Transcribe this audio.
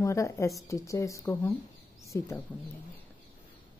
हमारा S stitch है, इसको हम सीधा बुन लेंगे।